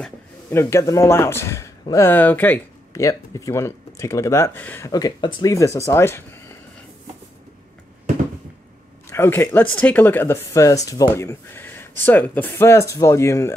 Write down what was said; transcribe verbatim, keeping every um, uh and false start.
You know, get them all out. Uh, okay, yep, if you want to take a look at that. Okay, let's leave this aside. Okay, let's take a look at the first volume. So, the first volume